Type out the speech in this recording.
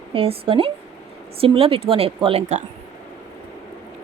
వేసుకొని సిమ్లో పెట్టుకొని వేపుకోవాలి ఇంకా.